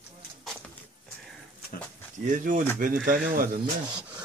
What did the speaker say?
Teyzeoğlu, beni tanımadın mı?